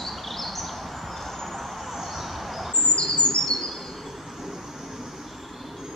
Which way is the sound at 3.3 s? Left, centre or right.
Left.